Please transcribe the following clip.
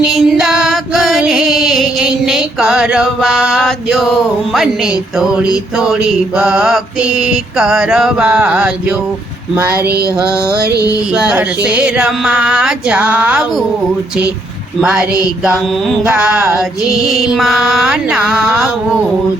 નિંદા કરે એને કરવા દ્યો, મને થોડી થોડી ભક્તિ કરવા દ્યો. મારે હરિદ્વાર શેરમાં જાવું છે, મારે ગંગાજીમાં નાવું.